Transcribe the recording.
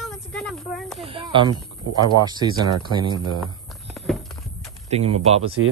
It's gonna burn to death. I washed these and are cleaning the thingamabobbers here.